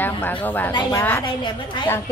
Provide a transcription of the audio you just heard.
Ông bà cô bà cô bác. Đây nè mới thấy.